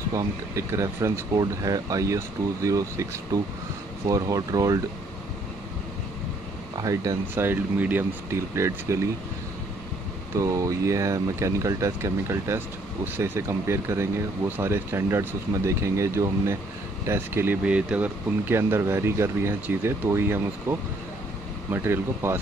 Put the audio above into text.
उसको हम एक रेफरेंस कोड है IS 2062 for hot rolled high tensile medium steel plates के लिए। तो ये है mechanical test, chemical test, उससे इसे कंपेयर करेंगे। वो सारे स्टैंडर्ड्स उसमें देखेंगे जो हमने टेस्ट के लिए भेजे थे, अगर उनके अंदर वेरी कर रही हैं चीज़ें तो ही हम उसको मटेरियल को पास।